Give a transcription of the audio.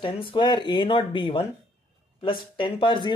10 square A0 B1 plus 10 power 0.